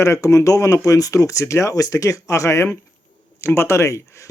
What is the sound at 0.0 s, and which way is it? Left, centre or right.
Speech, left.